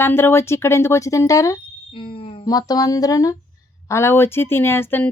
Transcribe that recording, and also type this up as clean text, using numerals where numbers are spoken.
అందరూ వచ్చి ఇక్కడ ఎందుకు వచ్చి తింటారు? మొత్తం అందరూ అలా వచ్చి తినేస్తుంటే.